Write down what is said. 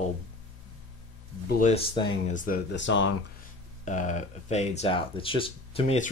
Bliss thing as the song fades out. It's just, to me, it's